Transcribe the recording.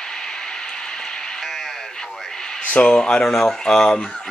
So I don't know.